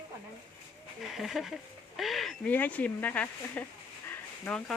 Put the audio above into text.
มีให้ชิมนะคะ น้องเขา